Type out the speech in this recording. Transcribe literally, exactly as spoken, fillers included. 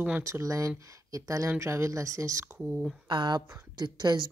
Want to learn Italian driving license school app, the test.